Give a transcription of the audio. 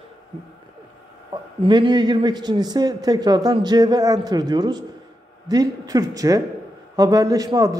Menüye girmek için ise tekrardan C ve Enter diyoruz. Dil Türkçe. Haberleşme adresi.